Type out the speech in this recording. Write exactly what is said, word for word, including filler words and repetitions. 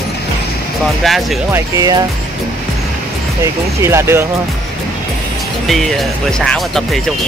Còn ra giữa ngoài kia thì cũng chỉ là đường thôi. Đi buổi sáng mà tập thể dục.